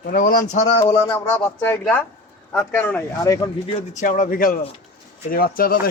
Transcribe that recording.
মানে ওলান ছাড়া, ওলান আমরা বাচ্চা এগুলা আটকানো নাই। আর এখন ভিডিও দিচ্ছি আমরা বিকালবেলা। এই যে বাচ্চাটা।